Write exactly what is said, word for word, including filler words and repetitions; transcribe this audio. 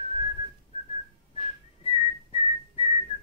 (no speech)